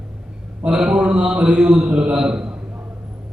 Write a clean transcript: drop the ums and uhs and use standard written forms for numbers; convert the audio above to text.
പലപ്പോഴും നാം വലിയ തോതിൽ കേൾക്കാറുണ്ട്.